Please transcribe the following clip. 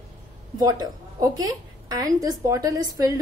water. Okay, and this bottle is filled